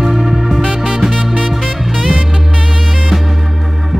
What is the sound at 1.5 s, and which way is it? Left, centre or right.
Music, centre.